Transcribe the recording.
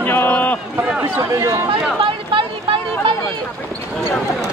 빨리 빨리 빨리 빨리 빨리.